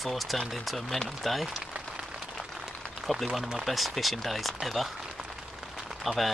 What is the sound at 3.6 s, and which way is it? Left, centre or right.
Speech, centre.